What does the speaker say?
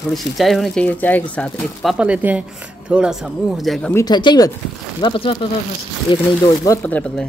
थोड़ी सी चाय होनी चाहिए, चाय के साथ एक पापा लेते हैं, थोड़ा सा मुंह हो जाएगा मीठा। चाहिए वापस वापस वापस, एक नहीं दो, बहुत पतले पतले।